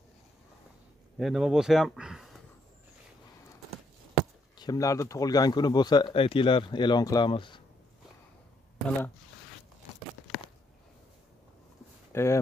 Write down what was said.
Nima bo'lsa ham kimlarni tug'ilgan kuni bo'lsa aytinglar, e'lon qilamiz. Mana.